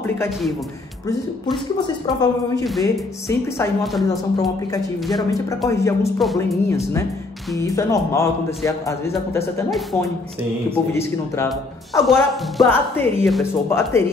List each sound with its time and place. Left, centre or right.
0.0 s a man's voice: centre
1.9 s speech: centre
5.6 s speech: centre